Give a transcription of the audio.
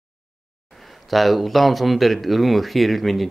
За, Улаан сум дээр дөрвөн өрхийн эрүүл мэндийн.